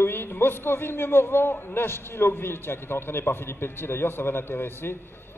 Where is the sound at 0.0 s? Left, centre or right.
Left.